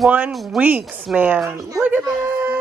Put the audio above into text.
1 weeks, man. Look at that.